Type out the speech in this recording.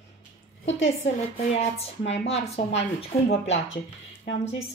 Puteți să le tăiați mai mari sau mai mici, cum vă place. Eu am zis.